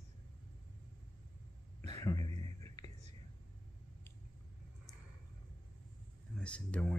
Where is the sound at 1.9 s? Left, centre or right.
Centre.